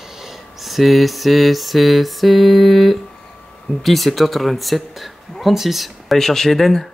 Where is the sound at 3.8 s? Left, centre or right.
Centre.